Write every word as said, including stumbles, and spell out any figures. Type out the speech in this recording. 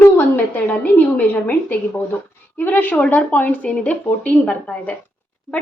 ಒಂದು ಮೆಥಡಲ್ಲಿ ನೀವು ಮೆಜರ್ಮೆಂಟ್ ತೆಗಿಬೋದು. ಇವರ ಶೋಲ್ಡರ್ ಪಾಯಿಂಟ್ಸ್ ಏನಿದೆ, ಫೋರ್ಟೀನ್ ಬರ್ತಾ ಇದೆ. ಬಟ್.